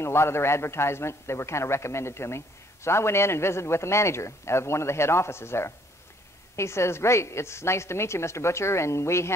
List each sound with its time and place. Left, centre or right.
0.0 s a man's voice: left